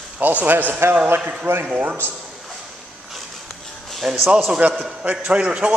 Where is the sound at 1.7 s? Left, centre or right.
Right.